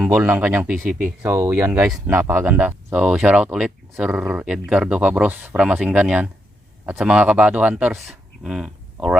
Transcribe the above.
Symbol ng kanyang PCP. So yan guys, napakaganda. So shout out ulit Sir Edgardo Fabros from Asingan yan. At sa mga Kabado Hunters. Alright.